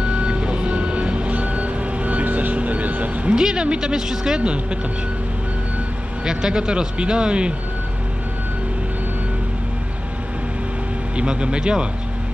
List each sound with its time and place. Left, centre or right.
0.0 s reversing beeps: right
3.3 s speech: centre
4.4 s speech: right
6.2 s speech: centre
11.1 s speech: right